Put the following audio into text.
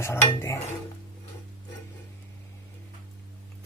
Solamente.